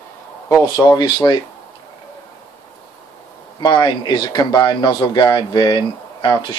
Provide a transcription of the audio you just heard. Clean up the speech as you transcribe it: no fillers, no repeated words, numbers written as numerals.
Also, obviously, mine is a combined nozzle guide vane outer